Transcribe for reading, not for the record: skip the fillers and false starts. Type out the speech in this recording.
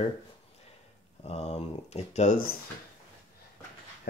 It does